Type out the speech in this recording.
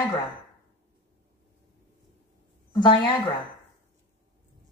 Viagra. Viagra.